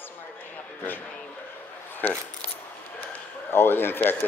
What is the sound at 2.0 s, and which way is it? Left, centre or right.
Speech, left.